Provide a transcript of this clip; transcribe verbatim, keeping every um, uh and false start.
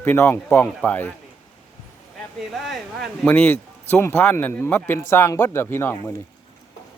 พี่น้องป้องไป แบบนี้เลยพัน มื้อนี้ซุ่มพานนั่นมาเป็นสร้างเบิดอะพี่น้องมื้อนี้